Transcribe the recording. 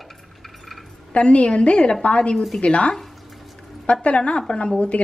தண்ணி வந்து இதில் பாதி ஊற்றிக்கலாம். பத்தலைன்னா அப்புறம் நம்ம ஊற்றிக்கலாம்.